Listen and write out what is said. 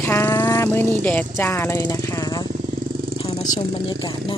ค่ะมื้อนี้แดดจ้าเลยนะคะ พามาชมบรรยากาศหน้า